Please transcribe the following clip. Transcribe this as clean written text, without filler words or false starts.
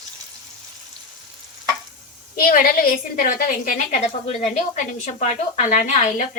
ఈ వడలు వేసిన తర్వాత వెంటనే కదపకూడదండి. ఒక నిమిషం పాటు అలానే ఆయిల్లో.